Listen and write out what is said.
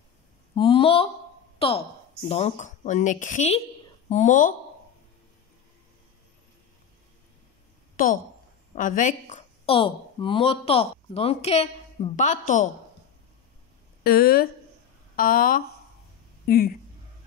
Moto. Donc, on écrit moto avec O. Moto. Donc, bateau. E, A, U.